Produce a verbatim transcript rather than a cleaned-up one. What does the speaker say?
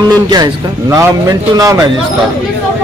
नाम क्या है इसका? नाम मिंटू नाम है जिसका।